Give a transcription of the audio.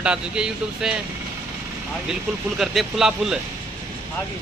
आ चुकी है यूट्यूब से, बिल्कुल फुल कर दे, फुला फुल।